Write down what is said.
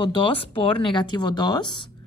2 por negativo 2.